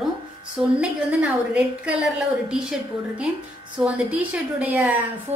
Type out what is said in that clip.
So இன்னைக்கு வந்து நான் ஒரு ரெட் கலரில் ஒரு டிஷர்ட் போட்டிருக்கேன். ஸோ அந்த டிஷர்ட்டுடைய